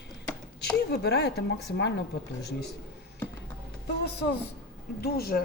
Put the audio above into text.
Чи вибираєте максимальну потужність. Пилосос дуже